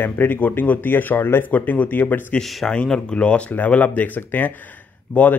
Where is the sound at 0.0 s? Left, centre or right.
Left.